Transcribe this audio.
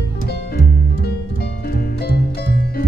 (no speech)